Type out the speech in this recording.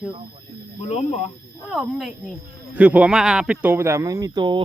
บ่ล้มบ่ บ่ล้มเบะนี่ คือผมมาปิดโตไปแต่ไม่มีโต